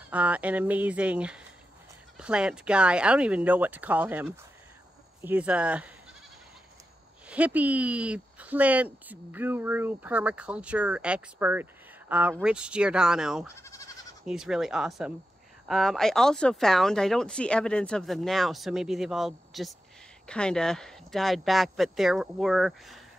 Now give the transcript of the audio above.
An amazing plant guy. I don't even know what to call him. He's a hippie plant guru, permaculture expert, Rich Giordano. He's really awesome. I also found, I don't see evidence of them now, so maybe they've all just kind of died back, but there were